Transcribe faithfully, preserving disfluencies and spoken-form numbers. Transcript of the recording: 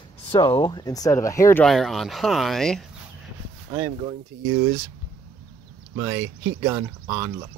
So instead of a hairdryer on high, I am going to use my heat gun on low.